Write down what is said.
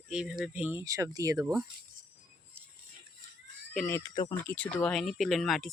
এইভাবে ভেঙে সব দিয়ে দেবো। কেন এতে তখন কিছু দেওয়া হয়নি, প্লেন মাটি।